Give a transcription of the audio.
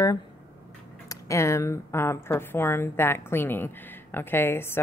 And perform that cleaning. Okay, so.